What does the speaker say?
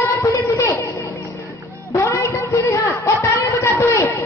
सीधे सीधे, दोनों एकदम सीधे हाथ और तालियां बजाते हुए।